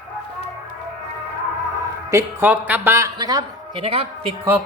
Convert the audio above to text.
ติดขอบกระบะนะครับ เห็นนะครับ ติดขอบ